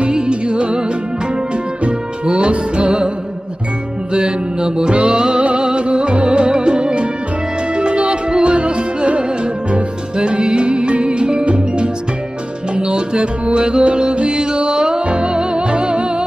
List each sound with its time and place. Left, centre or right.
0.1 s music: right
1.9 s music: right
4.1 s mantra: right
5.0 s music: right
14.6 s music: right